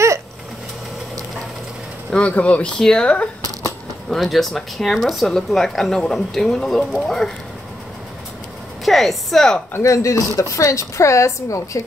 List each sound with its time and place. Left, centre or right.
2.1 s speech: left
2.8 s speech: centre
4.1 s speech: centre
8.8 s speech: centre
9.8 s speech: left